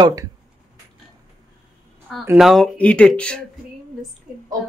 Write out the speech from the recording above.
Out. Now eat it. Cream biscuit.